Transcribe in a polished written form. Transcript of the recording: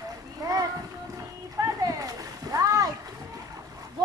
Left. Paddle. Right.